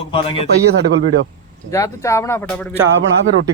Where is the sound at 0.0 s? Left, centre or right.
Centre.